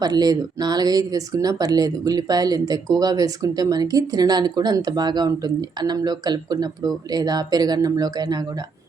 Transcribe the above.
పర్లేదు, 4-5 వేసుకున్నా పర్లేదు. ఉల్లిపాయలు ఎంత ఎక్కువగా వేసుకుంటే మనకి తినడానికి కూడా అంత బాగా ఉంటుంది. అన్నంలో కలుపుకున్నప్పుడు లేదా పెరుగన్నంలోకైనా కూడా.